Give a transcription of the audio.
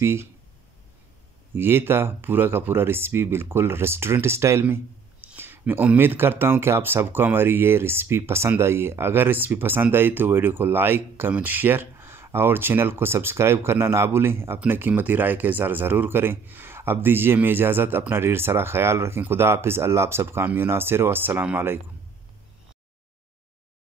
ये था पूरा का पूरा रेसिपी बिल्कुल रेस्टोरेंट स्टाइल में। मैं उम्मीद करता हूँ कि आप सबको हमारी ये रेसिपी पसंद आई है। अगर रेसिपी पसंद आई तो वीडियो को like, comment, share और चैनल को सब्सक्राइब करना ना भूलें। अपने कीमती राय का इजहार ज़रूर करें। अब दीजिए हमें इजाज़त, अपना ढेर सारा ख्याल रखें। खुदा हाफिज़। अल्लाह आप सबका हामी नासिर हो। अस्सलाम वालेकुम।